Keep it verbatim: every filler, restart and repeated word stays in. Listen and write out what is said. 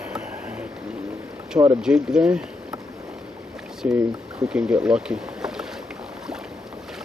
Try to jig there, see if we can get lucky.